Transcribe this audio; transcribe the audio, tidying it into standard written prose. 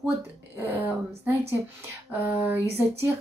Знаете, из-за тех